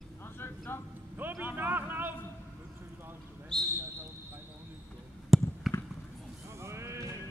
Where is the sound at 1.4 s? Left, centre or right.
Right.